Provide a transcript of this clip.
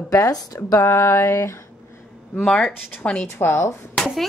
Best by March 2012. I think.